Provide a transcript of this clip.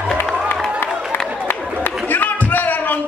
You no try am on.